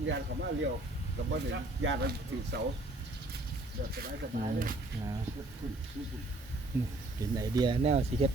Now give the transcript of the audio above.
ยานเขามาเลี้ยวกับบ่ได้ยานมันถือเสา แบบสบายๆเลย เป็นไอเดียแนวสิเฮ็ด